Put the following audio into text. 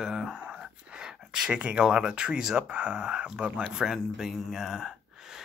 Shaking a lot of trees up about my friend being.